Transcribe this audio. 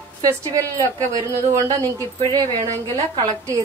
ഫെസ്റ്റിവലിലൊക്കെ വരുന്നത് കൊണ്ട് നിങ്ങൾക്ക് ഇപ്പോഴേ വേണമെങ്കിൽ കളക്ട് ചെയ്ത്.